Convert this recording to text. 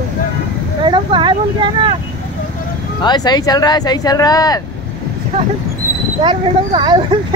Madam को हाय बोल के ना। हाँ सही चल रहा है, सही चल रहा है। सर मैडम को हाय बोल।